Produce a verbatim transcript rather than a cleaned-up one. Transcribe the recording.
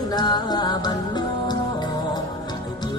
นาบ้านนอก